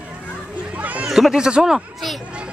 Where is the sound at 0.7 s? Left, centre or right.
Right.